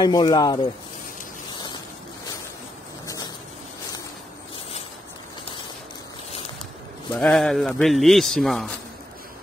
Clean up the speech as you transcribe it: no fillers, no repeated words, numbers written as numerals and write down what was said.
Mollare. Bella, bellissima.